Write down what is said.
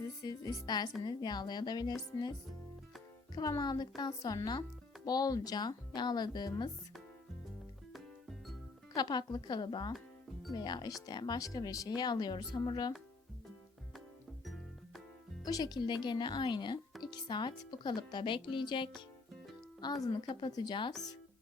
Siz isterseniz yağlayabilirsiniz. Kıvam aldıktan sonra bolca yağladığımız kapaklı kalıba veya işte başka bir şeye alıyoruz hamuru. Bu şekilde gene aynı 2 saat bu kalıpta bekleyecek. Ağzını kapatacağız.